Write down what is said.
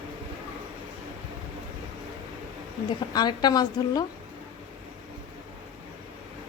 দেখুন আরেকটা মাছ ধরলো।